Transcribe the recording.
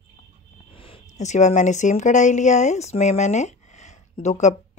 इसके बाद मैंने सेम कढ़ाई लिया है, इसमें मैंने 2 कप।